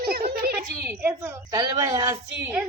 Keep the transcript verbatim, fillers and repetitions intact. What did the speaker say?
এসো। তাহলে ভাই আসছি।